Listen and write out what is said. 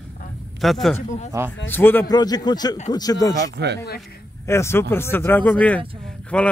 Tata, svuda prođi, kuće dođi. Tako je. E, super ste, drago mi je. Hvala.